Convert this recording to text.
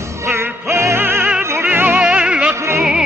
El que murió en la cruz.